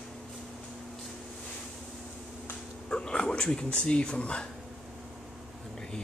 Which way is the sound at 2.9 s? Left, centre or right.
Centre.